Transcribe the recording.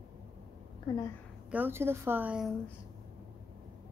Gonna go to the files.